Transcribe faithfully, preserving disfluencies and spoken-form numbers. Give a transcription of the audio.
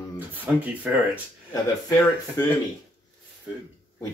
Funky ferret. Uh, the Ferret Fermi. Fermi.